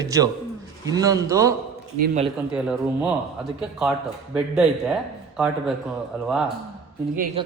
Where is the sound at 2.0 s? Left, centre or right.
Right.